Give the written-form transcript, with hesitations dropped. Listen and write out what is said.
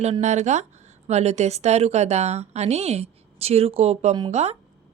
ఉన్నారుగా, వాళ్ళు తెస్తారు కదా అని చిరుకోపంగా.